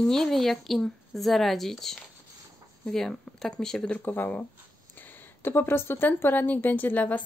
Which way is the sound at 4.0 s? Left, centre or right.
Left.